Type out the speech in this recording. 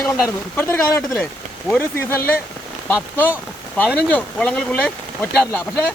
ഉണ്ടായിരുന്നു. ഇപ്പോഴത്തെ ഒരു കാലഘട്ടത്തിലെ ഒരു സീസണിൽ 10ഓ 15ഓ കുളങ്ങൾക്കുള്ളിൽ ഒറ്റാറില്ല. പക്ഷേ.